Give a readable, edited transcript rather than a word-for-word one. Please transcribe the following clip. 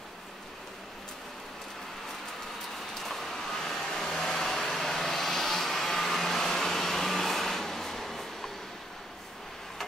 (no speech)